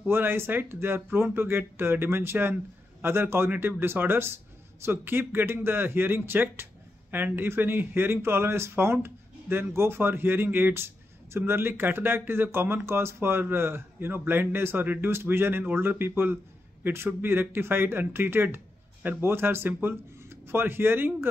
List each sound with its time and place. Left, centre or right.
0.1 s speech: right